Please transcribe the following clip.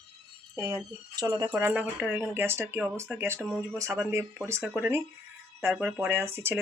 এই আর কি। চলো দেখো রান্নাঘরটার এখানে গ্যাসটার কী অবস্থা, গ্যাসটা মুছবো, সাবান দিয়ে পরিষ্কার করে নিই, তারপরে পরে আসছি। ছেলে।